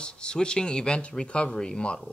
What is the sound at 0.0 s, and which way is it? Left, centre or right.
Speech, centre.